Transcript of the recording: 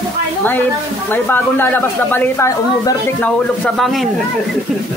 May bagong lalabas na balita, umovertake, nahulog sa bangin.